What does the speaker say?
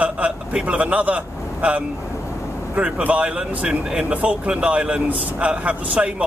People of another group of islands in the Falkland Islands have the same